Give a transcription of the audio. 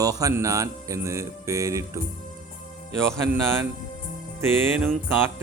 യോഹന്നാൻ എന്ന് പേരിട്ടു. യോഹന്നാൻ തേനും.